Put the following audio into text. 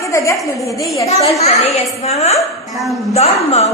كده جات له الهدية الثالثة اللي هي اسمها ضمة.